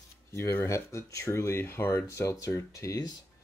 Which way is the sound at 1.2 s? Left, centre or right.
Left.